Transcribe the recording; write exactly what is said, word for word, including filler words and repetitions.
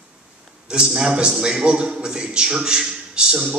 This map is labeled with a church symbol.